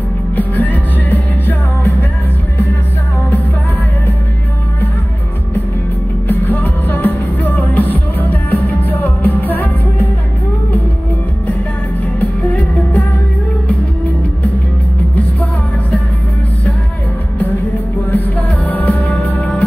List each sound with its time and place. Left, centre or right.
0.4 s music: left
6.2 s music: left
12.2 s music: left
18.1 s music: left